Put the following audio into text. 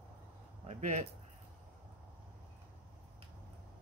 My bit.